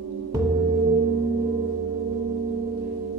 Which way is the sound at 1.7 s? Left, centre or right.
Right.